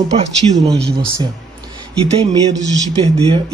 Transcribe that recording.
Partido longe de você e tem medo de te perder.